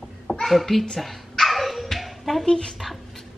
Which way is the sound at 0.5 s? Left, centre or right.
Centre.